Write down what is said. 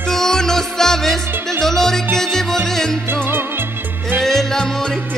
Tú no sabes del dolor que llevo dentro, el amor que